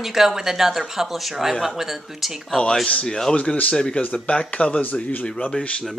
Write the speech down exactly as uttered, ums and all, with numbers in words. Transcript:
You go with another publisher. I Yeah. went with a boutique publisher. Oh, I see. I was going to say because the back covers are usually rubbish and the